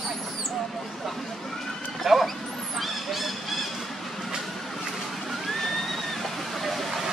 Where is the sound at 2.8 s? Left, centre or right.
Centre.